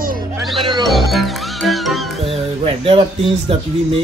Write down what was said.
Well, there are things that we may